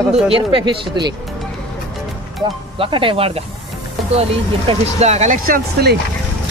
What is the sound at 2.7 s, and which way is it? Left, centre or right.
Speech, right.